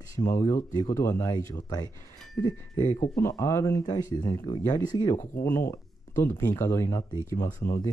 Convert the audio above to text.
しまうよっていうことがない状態。で、ここの R に対してですね、やりすぎればここのどんどんピン角になっていきますので、